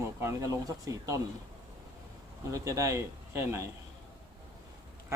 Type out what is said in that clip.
ก่อนจะลงสัก4 ต้น ไม่รู้จะได้แค่ไหน